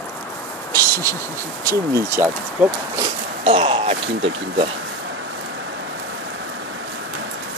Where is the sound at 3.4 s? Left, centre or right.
Right.